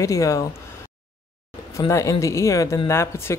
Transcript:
Video from that in the ear, then that particular